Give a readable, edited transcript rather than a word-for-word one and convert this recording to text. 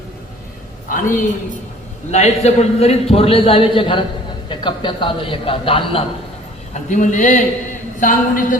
आणि लाईटचं पण जरी थोरले जावेच्या घरात त्या कप्प्यात आलो एका दालनात, आणि ती म्हणले, "ए, सांगून तर.